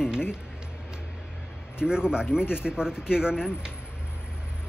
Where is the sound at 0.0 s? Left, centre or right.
Centre.